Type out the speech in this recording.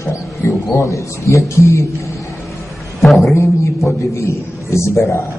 І околиць, які по гривні по дві збирали.